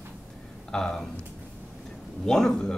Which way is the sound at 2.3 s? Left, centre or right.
Centre.